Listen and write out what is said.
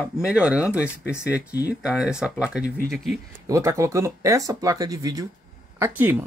Melhorando esse PC aqui, tá? Essa placa de vídeo aqui. Eu vou estar colocando essa placa de vídeo aqui, mano.